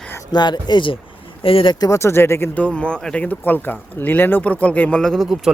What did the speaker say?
আর এই যে দেখতে পাচ্ছ যে এটা কিন্তু কলকা, লিলেনের উপর কলকা, এই মালটা কিন্তু খুব চলে।